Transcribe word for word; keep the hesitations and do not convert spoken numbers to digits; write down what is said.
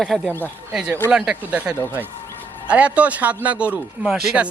দেখাই দিই আমরা। এই যে উলানটা একটু দেখাই দাও ভাই। আর এত সাদনা গরু, ঠিক আছে।